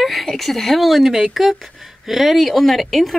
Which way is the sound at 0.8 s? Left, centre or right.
Centre.